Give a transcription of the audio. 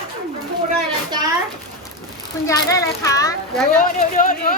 ชมพู่ได้อะไรจ๊ะ คุณยายได้อะไรคะ เดี๋ยว ดูดูดูดู